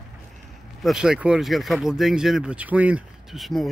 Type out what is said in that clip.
Left side quarter's got a couple of dings in it, but it's clean. Two small